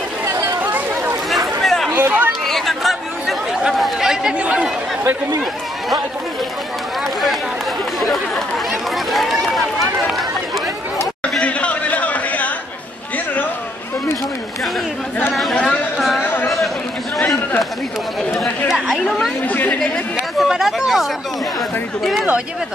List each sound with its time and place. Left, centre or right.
0.2 s chatter: right
0.6 s chatter: right
1.3 s a sound: centre
1.9 s chatter: right
2.4 s chatter: centre
8.9 s speech: centre
11.2 s a sound: centre
16.0 s chatter: centre
18.7 s speech: centre
19.4 s speech: left
20.3 s speech: centre